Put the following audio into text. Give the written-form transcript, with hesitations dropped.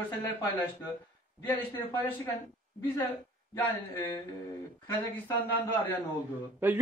Görseller paylaştı. Diğer işleri paylaşırken bize yani Kazakistan'dan da arayan oldu. Ve